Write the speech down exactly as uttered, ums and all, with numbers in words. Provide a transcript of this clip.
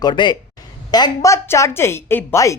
করবে। একবার চার্জেই এই বাইক।